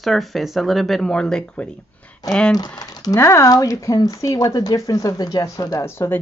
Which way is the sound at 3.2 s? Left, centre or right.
Left.